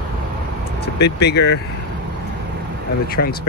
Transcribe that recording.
It's a bit bigger than the trunk space.